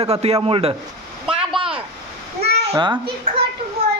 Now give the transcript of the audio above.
का तुया मोल्ड? दादा नाही. हा? तिखट.